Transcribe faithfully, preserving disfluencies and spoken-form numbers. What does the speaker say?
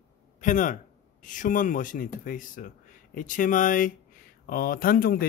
패널, Human Machine Interface, HMI 어, 단종.